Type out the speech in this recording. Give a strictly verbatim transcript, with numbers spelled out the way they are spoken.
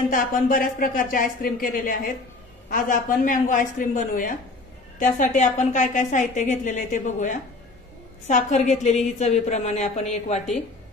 आपण बऱ्याच प्रकारचे आईस्क्रीम केलेले आहेत. आज आपण mango ice cream बनवूया. त्यासाठी आपण काय काय साहित्य घेतलेले ते बघूया. साखर घेतलेली ही चवीप्रमाणे आपण एक वाटी.